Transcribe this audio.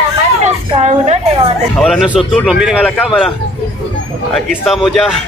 Ahora es nuestro turno, miren a la cámara. Aquí estamos ya.